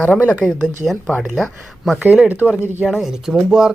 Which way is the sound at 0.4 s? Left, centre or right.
Centre.